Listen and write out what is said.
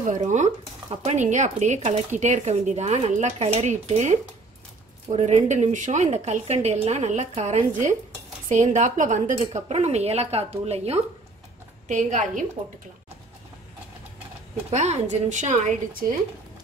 வரும். அப்போ நீங்கள் அப்படியே கலக்கிட்டே இருக்க வேண்டியதான். நல்லா கிளறிட்டு ஒரு 2 நிமிஷம் இந்த கல்கண்டு எல்லாம் நல்லா கரைஞ்சி சேர்ந்தாப்புல வந்ததுக்கப்புறம் நம்ம ஏலக்காய் தூளையும் தேங்காயையும் போட்டுக்கலாம். இப்போ 5 நிமிஷம் ஆயிடுச்சு.